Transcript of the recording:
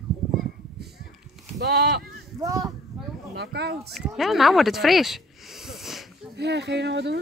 Bah. Knockout. Ja, nou wordt het fris. Ja, ga je nog wat doen?